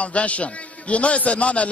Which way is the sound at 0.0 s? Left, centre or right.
Left.